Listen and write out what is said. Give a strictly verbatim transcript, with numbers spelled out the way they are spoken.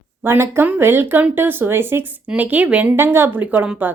வணக்கம், welcome to சுவை six. இன்றைக்கி வெண்டங்காய் புளிக்குழம்பு.